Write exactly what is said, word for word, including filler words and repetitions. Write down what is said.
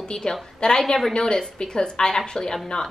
Detail that I never noticed because I actually am not.